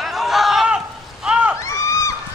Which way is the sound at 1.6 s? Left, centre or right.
Left.